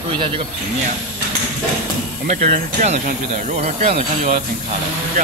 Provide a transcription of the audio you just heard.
注意一下这个平面，我们折针是这样的上去的，如果说这样的上去的话很卡的，是这样。